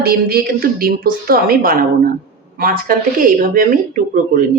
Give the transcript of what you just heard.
ডিম দিয়ে কিন্তু ডিম পোস্ত আমি বানাবো না, মাঝখান থেকে এইভাবে আমি টুকরো করে নিই।